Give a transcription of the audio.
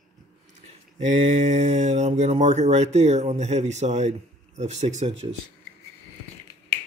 And I'm going to mark it right there on the heavy side of 6 inches.